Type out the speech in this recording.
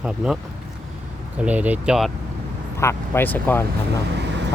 ครับเนาะ ก็เลยได้จอด พักไว้ซะก่อนครับเนาะ